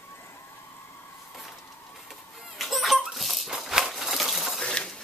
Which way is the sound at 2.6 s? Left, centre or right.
Centre.